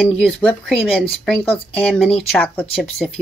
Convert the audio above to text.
And use whipped cream and sprinkles and mini chocolate chips if you